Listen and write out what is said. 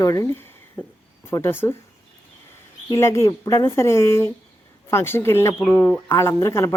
చూడండి ఫొటోస్. ఇలాగే ఎప్పుడైనా సరే ఫంక్షన్కి వెళ్ళినప్పుడు వాళ్ళందరూ కనప.